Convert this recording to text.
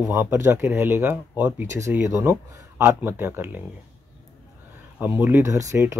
वहाँ पर जाके रह लेगा और पीछे से ये दोनों आत्महत्या कर लेंगे। अब मुरलीधर सेठ।